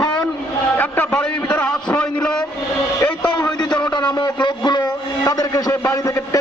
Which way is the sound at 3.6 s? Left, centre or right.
Left.